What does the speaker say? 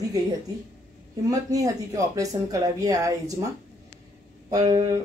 ગઈ હતી. હિંમત નહીં હતી કે ઓપરેશન કરાવીએ આ એજમાં, પણ.